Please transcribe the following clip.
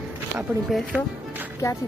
આપણી ભેંસો ક્યાંથી.